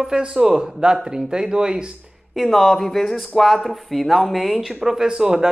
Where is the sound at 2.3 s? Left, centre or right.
Centre.